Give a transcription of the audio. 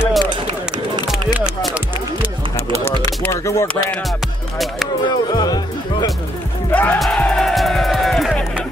Good work, Brandon.